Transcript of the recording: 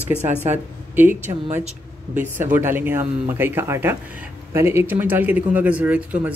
इसके साथ साथ 1 चम्मच वो डालेंगे हम मकई का आटा। पहले 1 चम्मच डाल के देखूंगा, अगर ज़रूरत हो तो।